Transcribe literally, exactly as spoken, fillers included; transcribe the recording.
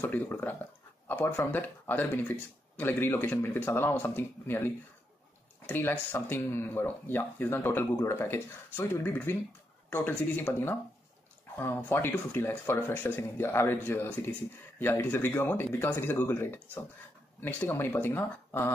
சொல்லிட்டு இது கொடுக்குறாங்க. Apart from that, other benefits like relocation benefits அதெல்லாம் something nearly three lakhs something வரும். யா, இதுதான் total கூகுளோட package. So it will be between total C T C பார்த்தீங்கன்னா forty to fifty lakhs for freshers in India, average C T C. Yeah, it is a big amount because it is a Google, right? So next company பார்த்தீங்கன்னா.